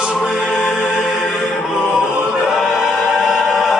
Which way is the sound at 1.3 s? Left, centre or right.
Centre.